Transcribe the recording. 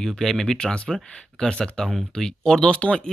UPI में भी transfer कर सकता हूँ। तो और दोस्तों,